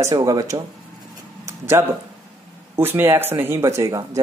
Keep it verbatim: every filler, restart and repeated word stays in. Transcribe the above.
कैसे होगा बच्चों, जब उसमें एक्स नहीं बचेगा।